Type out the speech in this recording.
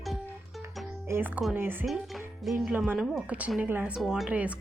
వేసుకొనేసి దీంట్లో మనం ఒక చిన్న గ్లాస్ వాటర్.